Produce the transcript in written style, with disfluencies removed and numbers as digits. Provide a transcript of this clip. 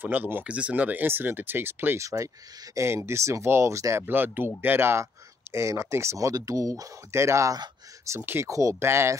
For another one, because it's another incident that takes place, right? And this involves that blood dude, Deadeye, and I think some other dude, Deadeye, some kid called Bath.